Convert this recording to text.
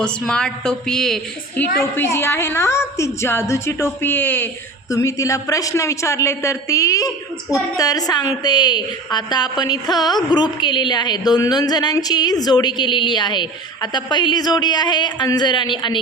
Smart टोपी आहे. ही टोपी जी आहे ना, ती जादूची टोपी आहे. तुम्ही तिला प्रश्न विचारले तर ती उत्तर सांगते. आता आपण इथं ग्रुप केलेले आहे, दोन दोन जणांची जोडी केलेली आहे. आता पहिली जोडी आहे अंजर आणि.